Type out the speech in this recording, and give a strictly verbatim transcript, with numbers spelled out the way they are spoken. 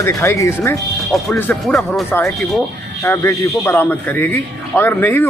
दिखाएगी इसमें, और पुलिस से पूरा भरोसा है कि वो बेटी को बरामद करेगी। अगर नहीं भी।